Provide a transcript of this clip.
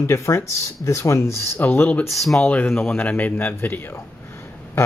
Difference, this one's a little bit smaller than the one that I made in that video.